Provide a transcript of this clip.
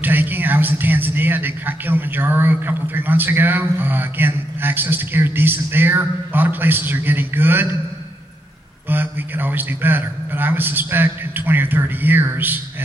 Taking. I was in Tanzania. I did Kilimanjaro a couple, 3 months ago. Again, access to care is decent there. A lot of places are getting good, but we could always do better. But I would suspect in 20 or 30 years,